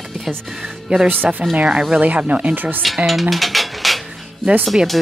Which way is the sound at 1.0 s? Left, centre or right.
Right.